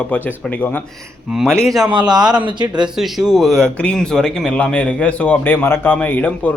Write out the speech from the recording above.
Purchase பண்ணிக்கோங்க. மளிகை சாமான்ல ஆரம்பித்து dress, shoe, creams வரைக்கும் எல்லாமே இருக்குது. ஸோ அப்படியே மறக்காமல் இடம் பொருள்.